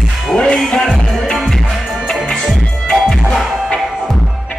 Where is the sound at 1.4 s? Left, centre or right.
Centre.